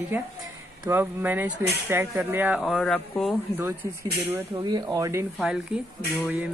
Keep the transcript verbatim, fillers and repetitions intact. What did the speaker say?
ठीक है। तो अब मैंने इसको एक्सट्रैक्ट कर लिया और आपको दो चीज़ की ज़रूरत होगी, ऑडिन फाइल की, जो ये।